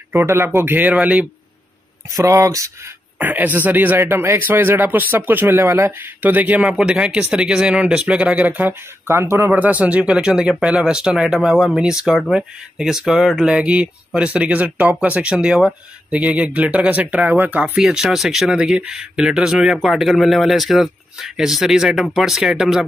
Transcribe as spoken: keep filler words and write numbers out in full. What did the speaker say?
Total आपको घेर वाली frocks, accessories item, X Y Z आपको सब कुछ मिलने वाला है। तो देखिए हम आपको दिखाएं किस तरीके से इन्होंने डिस्प्ले करा के रखा है। कानपुर में पड़ता है संजीव कलेक्शन। देखिए पहला वेस्टर्न आइटम आया हुआ है मिनी स्कर्ट में। देखिए स्कर्ट, लेगी और इस तरीके से टॉप का सेक्शन दिया हुआ है। देखिए ये ग्लिटर का सेक्टर आया हुआ है, काफी अच्छा सेक्शन है। देखिए ग्लिटर्स में भी आपको आर्टिकल मिलने वाला है। इसके साथ accessories item, purse के आइटम्स।